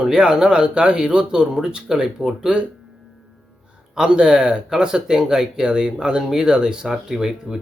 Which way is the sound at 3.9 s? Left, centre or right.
Centre.